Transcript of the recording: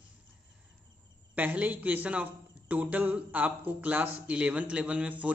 पहले equation of total आपको class 11th level में 4।